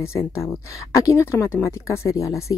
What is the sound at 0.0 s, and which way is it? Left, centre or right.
Speech, left.